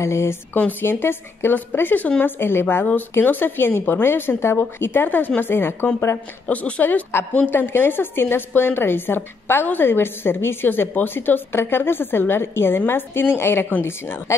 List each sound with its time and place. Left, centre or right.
0.0 s speech: left
0.6 s a woman's voice: left